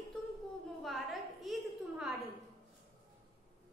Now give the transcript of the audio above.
तुमको मुबारक ईद तुम्हारी।